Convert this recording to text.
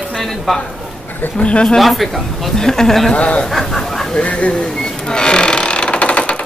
Turning back to Africa, not Ghana. Hey.